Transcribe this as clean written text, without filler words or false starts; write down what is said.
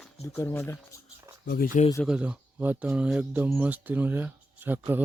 દુકાન માટે. બાકી જોઈ શકો છો, વાતાવરણ એકદમ મસ્તીનું છે. ઝાકળ.